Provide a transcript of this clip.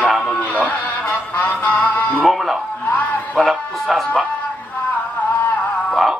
Amanu la du moom la wala ustaas ba waaw.